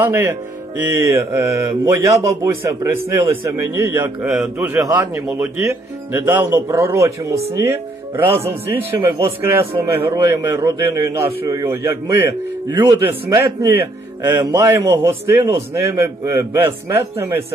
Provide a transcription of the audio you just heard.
І моя бабуся приснилися мені як дуже гарні, молоді, недавно в пророчому сні, разом з іншими воскреслими героями родиною нашою, як ми, люди смертні, маємо гостину з ними безсмертними.